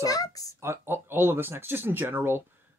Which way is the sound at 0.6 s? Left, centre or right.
Right.